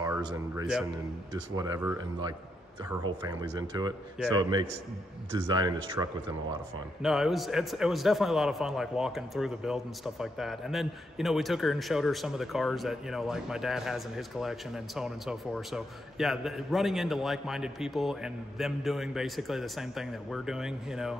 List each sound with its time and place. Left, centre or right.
0.0 s speech: centre
7.0 s a man's voice: centre